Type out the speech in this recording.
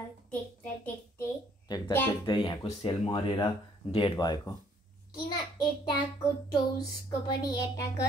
टेक्दा टेक्दै। टेक्दा टेक्दै यहाँको सेल मरेर डेड भएको। किन यताको टोसको पनि यताको?